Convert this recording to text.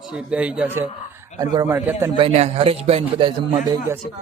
બેસી ગયા છે. અને પર અમારા કેતનભાઈ ને હરેશભાઈ ને બધા જમવા બેસી ગયા છે.